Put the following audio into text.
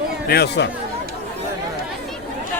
నేను వస్తాను.